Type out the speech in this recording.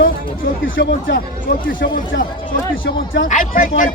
3450, 3450, 3450।